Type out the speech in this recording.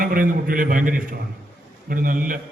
പറയുന്ന കുട്ടികളെ ഭയങ്കര ഇഷ്ടമാണ്. ഒരു നല്ല.